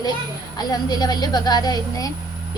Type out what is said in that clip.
അൽഹംദുലില്ലാ വലിയ ഉപകാരമായിരുന്നു.